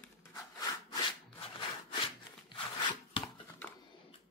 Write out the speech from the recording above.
(no speech)